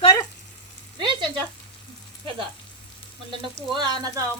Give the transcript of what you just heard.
कर रेशनच्या ह्याचा. म्हणलं नको हो, आणा जावा.